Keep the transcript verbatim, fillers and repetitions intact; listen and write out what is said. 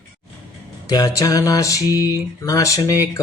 त्याच्या नाशी नाशणे.